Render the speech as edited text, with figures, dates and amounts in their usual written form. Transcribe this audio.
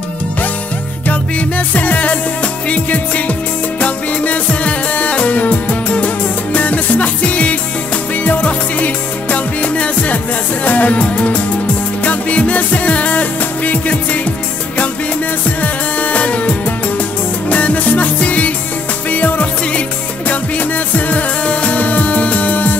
قلبي مازال فيك انتي، قلبي مازال ما مسمحتي فيا ورحتي، قلبي مازال مازال، قلبي مازال فيك انتي، قلبي مازال ما مسمحتي فيا ورحتي، قلبي مازال.